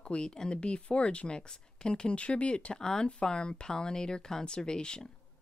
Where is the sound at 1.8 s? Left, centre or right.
Left.